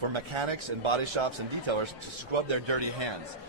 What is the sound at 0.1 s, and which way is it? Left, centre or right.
A man's voice, right.